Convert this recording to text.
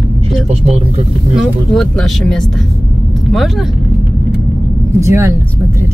Сейчас посмотрим, как тут место будет. Вот наше место. Тут можно? Идеально смотреть.